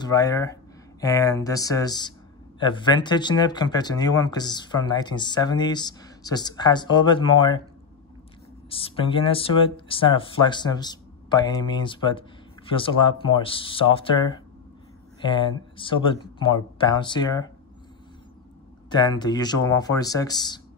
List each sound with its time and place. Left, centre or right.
0.0 s speech: centre
8.6 s speech: centre
18.9 s speech: centre